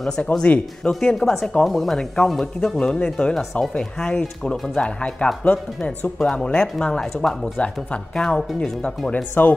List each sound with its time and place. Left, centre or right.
0.3 s speech: centre
2.8 s speech: left
9.3 s speech: left